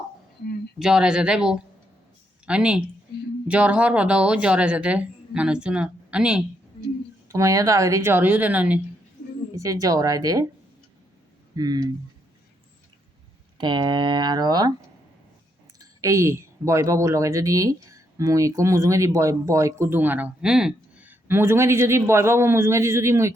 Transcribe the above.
Jor ejede bo. Oi ni? Jor hobor po do, jor ejede manuchunor. Oi ni? Toma iyot agedi jor oyede noi ni? Se jor ai de. Te aro ei boi bobo loge jodi mui ekko mujungedi boi ekko dung aro. Mujungedi jodi boi bobo mujungedi jodi mui.